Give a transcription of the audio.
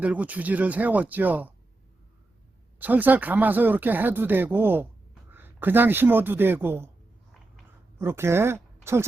만들고 주지를 세웠죠. 철사 감아서 이렇게 해도 되고 그냥 심어도 되고, 이렇게 철사.